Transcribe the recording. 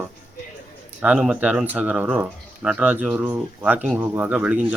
ನಾನು ಮತ್ತು ಅರುಣ್ ಸಾಗರ್ ಅವರು ನಟರಾಜ್ ಅವರು ವಾಕಿಂಗ್ ಹೋಗುವಾಗ ಬೆಳಗಿನ ಜಾವ.